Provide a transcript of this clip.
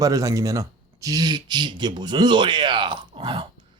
발을 당기면은 지, 지, 이게 무슨 소리야?